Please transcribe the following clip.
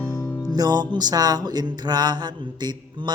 น้องสาวเอนทรานติด